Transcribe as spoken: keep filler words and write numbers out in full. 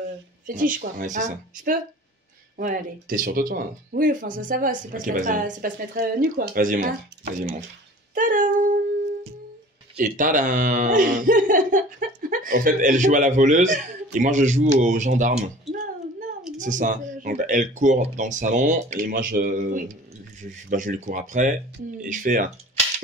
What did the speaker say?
Fétiche, quoi. Hein Ouais, c'est ça. Je peux? Ouais, allez. T'es sûr de toi, hein? Oui, enfin, ça, ça va, c'est pas se mettre Ok, vas-y. à, c'est pas se mettre à nu, quoi. Vas-y, montre. Vas-y, montre. Tadam! Et tadam! En fait, elle joue à la voleuse et moi, je joue au gendarme. Non, non, non. C'est ça. Donc, elle court dans le salon et moi, je, Oui. je, je, bah, je lui cours après Mm. et je fais un.